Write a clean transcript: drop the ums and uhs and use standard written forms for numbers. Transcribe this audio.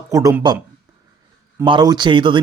കുടുംബം മറവ് ചെയ്തതിന്.